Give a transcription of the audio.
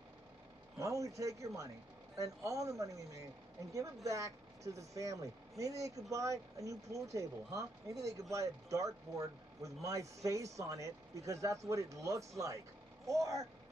Why don't we take your money and all the money we made and give it back to the family? Maybe they could buy a new pool table, huh? Maybe they could buy a dartboard with my face on it because that's what it looks like. Or